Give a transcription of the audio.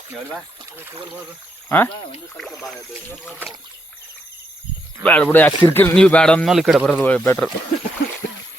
ಹಾಂ, ಬೇಡ ಬಿಡು, ಯಾಕೆ ಕಿರ್ಕಿರಿ? ನೀವು ಬೇಡ ಅಂದ್ಮೇಲೆ ಈ ಕಡೆ ಬರೋದು ಬೆಟ್ರ್.